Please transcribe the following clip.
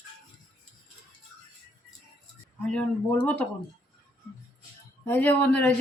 আমি যখন বলবো তখন। এই যে বন্ধুরা, এই।